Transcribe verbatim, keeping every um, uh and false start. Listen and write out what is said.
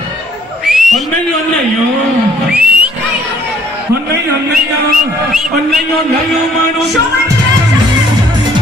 অন্যায় অন্যায় অন্যায় অন্যায় অন্যায় অন্যায়। সবাই মিলে একসাথে।